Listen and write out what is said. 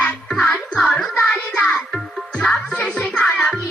একখান করো তারে দান, সব শেষে খানা।